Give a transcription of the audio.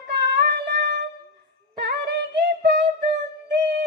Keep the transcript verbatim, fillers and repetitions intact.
కాలం తరిగిపోతుంది.